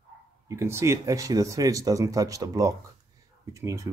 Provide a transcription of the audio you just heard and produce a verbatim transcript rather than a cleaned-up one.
You can see it actually, the threads doesn't touch the block, which means we